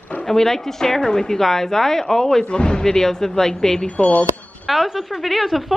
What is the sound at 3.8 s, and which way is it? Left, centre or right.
Speech, left.